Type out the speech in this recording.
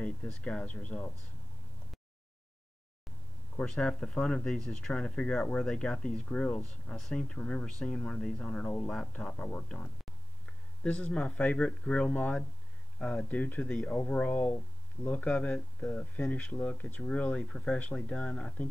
This guy's results. Of course, half the fun of these is trying to figure out where they got these grills. I seem to remember seeing one of these on an old laptop I worked on. This is my favorite grill mod due to the overall look of it, the finished look. It's really professionally done. I think.